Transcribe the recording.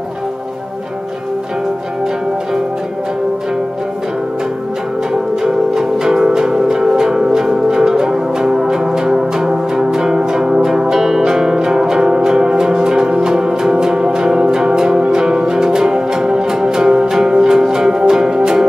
(no speech)